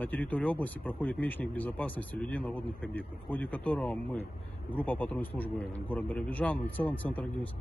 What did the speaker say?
На территории области проходит месячник безопасности людей на водных объектах, в ходе которого мы, группа патрульной службы города Биробиджан и в целом Центр.